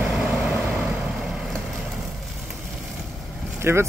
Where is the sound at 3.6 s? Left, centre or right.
Right.